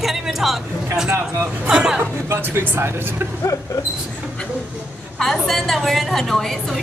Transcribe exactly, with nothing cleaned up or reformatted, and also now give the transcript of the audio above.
Can't even talk. Can't now, go. Hold up. Got too excited. Have said that we're in Hanoi, so we